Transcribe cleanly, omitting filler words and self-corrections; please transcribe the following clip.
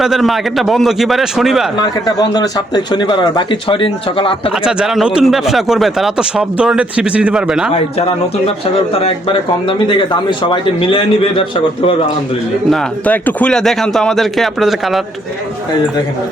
আপনাদের মার্কেটটা বন্ধ কি বারে? শনিবার। মার্কেটটা বন্ধ হবে সাপ্তাহিক শনিবার, আর বাকি 6 দিন সকাল 8টা থেকে। আচ্ছা, যারা নতুন ব্যবসা করবে তারা তো সব ধরনের থ্রি পিস নিতে পারবে না? ভাই, যারা নতুন ব্যবসা করবে তারা একবারে কম দামি থেকে দামি সবাইকে মিলিয়ে নিবে, ব্যবসা করতে পারবে আলহামদুলিল্লাহ। না তো একটু খুলে দেখান তো আমাদেরকে আপনাদের কালার। এই যে দেখেন।